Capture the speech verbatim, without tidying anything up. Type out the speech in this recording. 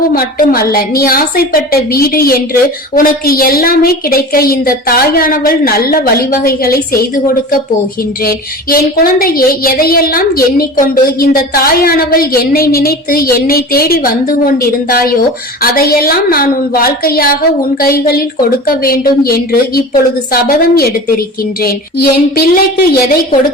மட்டுமல்ல, நீ ஆசைப்பட்ட வீடு என்று உனக்கு எல்லாமே கிடைக்க இந்த தாயானவள் நல்ல வழிவகைகளை செய்து கொடுக்க போகின்றேன். என் குழந்தையே, எதையெல்லாம் எண்ணிக்கொண்டு இந்த தாயானவள் என்னை நினைத்து என்னை தேடி வந்து கொண்டிருந்தாயோ அதையெல்லாம் நான் உன் வாழ்க்கையாக உன் கைகளில் கொடுக்க வேண்டும் என்று இப்பொழுது சபதம் எடுத்திருக்கின்றேன். என் பிள்ளைக்கு எதை கொடுக்க